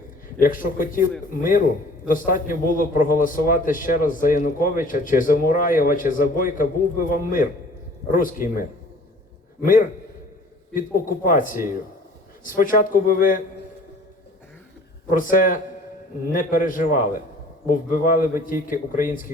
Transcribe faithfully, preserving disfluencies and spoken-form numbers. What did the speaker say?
Якщо хотіли миру, достатньо було проголосувати ще раз за Януковича, чи за Мураєва, чи за Бойка, був би вам мир, руський мир. Мир під окупацією. Спочатку би ви про це не переживали, бо вбивали би тільки українських.